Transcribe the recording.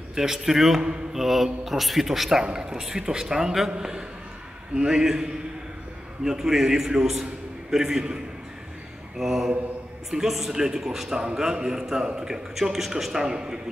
Tai aš turiu crossfito štangą. Crossfito štanga, jinai neturi rifliaus per vidurį. Sunkiosios atletikos štanga ir ta tokia kačiokiška štanga, kuri būna.